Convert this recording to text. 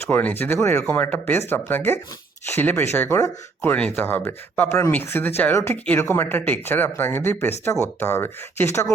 করে নিচ্ছি। দেখুন, এরকম একটা পেস্ট আপনাকে শিলে পেশাই করে করে নিতে হবে, বা আপনার মিক্সিতে চাইলেও ঠিক এরকম একটা টেক্সচারে আপনাকে কিন্তু এই পেস্টটা করতে হবে। চেষ্টা।